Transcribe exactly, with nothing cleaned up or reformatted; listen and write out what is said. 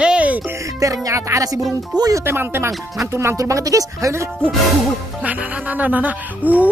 Ternyata ada si burung puyuh teman-teman. Mantul-mantul banget ya guys. Ayo lihat. Uh, uh, uh. Nah, nah, nah, nah, nah, nah. Uh.